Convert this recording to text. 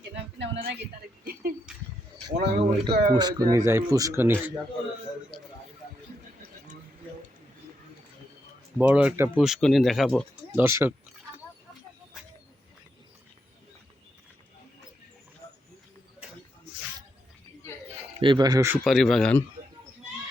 আমরা একটা পুষ্করণী যাই, পুষ্করণী, বড় একটা পুষ্করণী দেখাবো দর্শক। এই পাশে সুপারি বাগান।